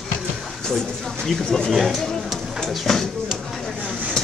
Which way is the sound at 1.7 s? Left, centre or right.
Centre.